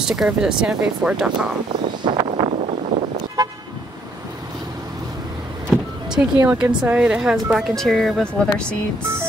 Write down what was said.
Sticker, visit santafeford.com. Taking a look inside, it has black interior with leather seats.